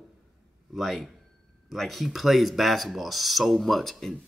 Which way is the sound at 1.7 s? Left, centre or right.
Centre.